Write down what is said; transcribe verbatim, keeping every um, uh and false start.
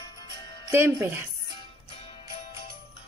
Témperas.